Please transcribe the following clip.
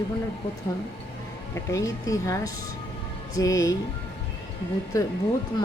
জীবনের প্রথম একটা ইতিহাস যে এই ভূত।